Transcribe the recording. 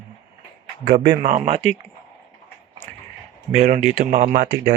gabi, mga kamatik. Meron dito, mga kamatik, dahil